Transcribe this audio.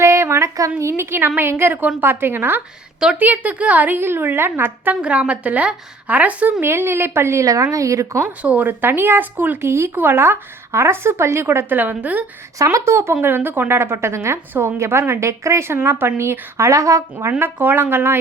வணக்கம். இன்னைக்கு நம்ம எங்கே இருக்கோம்னு பார்த்தீங்கன்னா, தொட்டியத்துக்கு அருகில் உள்ள நத்தம் கிராமத்தில் அரசு மேல்நிலை பள்ளியில் தாங்க இருக்கோம். ஸோ ஒரு தனியார் ஸ்கூலுக்கு ஈக்குவலாக அரசு பள்ளிக்கூடத்தில் வந்து சமத்துவ பொங்கல் வந்து கொண்டாடப்பட்டதுங்க. ஸோ இங்கே பாருங்கள், டெக்கரேஷன்லாம் பண்ணி அழகாக வண்ண கோலங்கள்லாம்.